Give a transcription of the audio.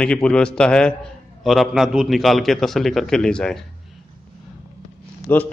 की पूरी व्यवस्था है और अपना दूध निकाल के तसल्ली करके ले जाएं। दोस्तों।